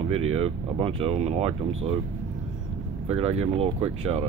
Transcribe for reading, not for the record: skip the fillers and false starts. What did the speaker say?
Video, a bunch of them, and liked them, so figured I'd give them a little quick shout out.